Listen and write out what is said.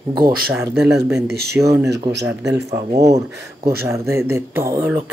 Gozar de las bendiciones, gozar del favor, gozar de todo lo que